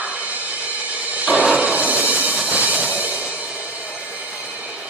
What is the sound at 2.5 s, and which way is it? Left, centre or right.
Train, right.